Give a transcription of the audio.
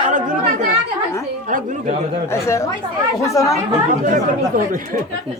আচ্ছা, শুনছো না?